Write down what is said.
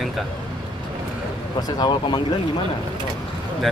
Proses awal pemanggilan gimana?